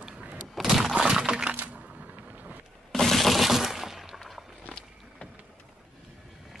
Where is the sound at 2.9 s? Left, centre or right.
Centre.